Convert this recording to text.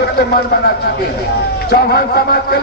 तो मन बना चुके हैं। चौहान समाज के।